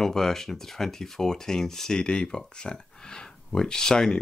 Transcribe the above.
Version of the 2014 CD box set, which Sony